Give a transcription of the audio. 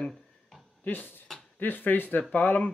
This face the bottom.